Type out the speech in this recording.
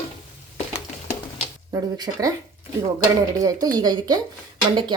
ನೋಡಿ ವೀಕ್ಷಕರೇ, ಈಗ ಒಗ್ಗರಣೆ ರೆಡಿ ಆಯಿತು. ಈಗ ಇದಕ್ಕೆ ಮಂಡಕ್ಕಿ.